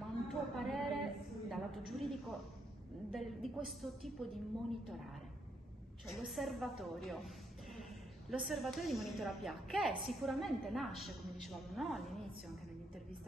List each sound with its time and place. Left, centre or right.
0.3 s music: centre
1.5 s a woman's voice: centre
6.0 s a woman's voice: centre